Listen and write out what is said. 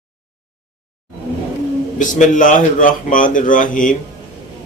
बिस्मिल्लाहिर्रहमानिर्रहीम।